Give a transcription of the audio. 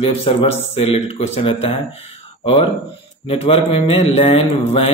Web server से related question रहता है। और नेटवर्क में लैन, वैन।